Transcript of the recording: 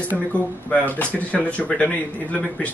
మీకు biscuit colour చూపెట్టాను. ఇందులో మీకు.